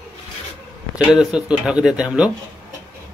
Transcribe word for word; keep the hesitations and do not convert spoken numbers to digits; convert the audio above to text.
चलिए दोस्तों इसको ढक देते हैं हम लोग।